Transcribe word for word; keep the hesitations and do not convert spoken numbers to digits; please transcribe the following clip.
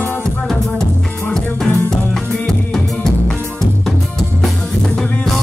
Para las manos, por siempre hasta el fin. A ti se te olvidó.